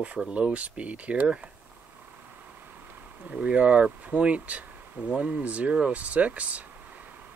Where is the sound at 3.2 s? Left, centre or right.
Right.